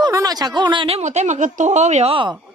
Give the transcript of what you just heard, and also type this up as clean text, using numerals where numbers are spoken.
Nó nói chả có này nếu một tay mà cứ to vậy.